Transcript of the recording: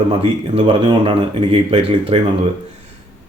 മതി എന്ന് പറഞ്ഞുകൊണ്ടാണ് എനിക്ക് ഈ പ്ലേറ്റിൽ ഇത്രയും തന്നത്.